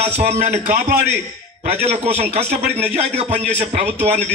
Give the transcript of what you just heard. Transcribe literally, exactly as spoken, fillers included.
ప్రజాస్వామ్యాన్ని కాపాడి ప్రజల కోసం కష్టపడి నిజాయితీగా పనిచేసే ప్రభుత్వాన్ని.